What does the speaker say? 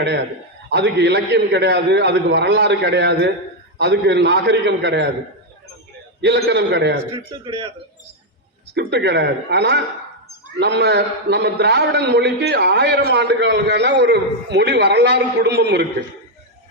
கிடையாது. அதுக்கு இலக்கியம் கிடையாது, அதுக்கு வரலாறு கிடையாது, அதுக்கு நாகரிகம் கிடையாது, இலக்கணம் கிடையாது, ஸ்கிரிப்ட் கிடையாது. ஆனா நம்ம திராவிடன் மொழிக்கு 1000 ஆண்டுகளுக்கான ஒரு மொழி வரலாறு குடும்பம் இருக்கு.